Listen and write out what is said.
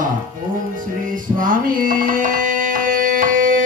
ఓం Shri స్వామి.